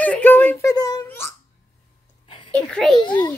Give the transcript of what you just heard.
She's going for them. You're crazy.